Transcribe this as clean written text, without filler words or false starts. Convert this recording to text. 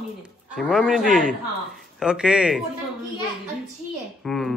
सीमा mummy ने दी। हाँ। Okay. अच्छी है।